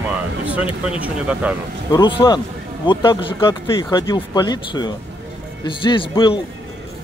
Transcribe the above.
И все, никто ничего не докажет. Руслан, вот так же, как ты ходил в полицию, здесь был.